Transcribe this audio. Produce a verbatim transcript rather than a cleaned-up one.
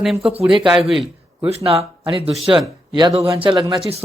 नेमकं पुढे काय होईल? कृष्णा आणि दुष्यंत या दोघांच्या लग्नाची.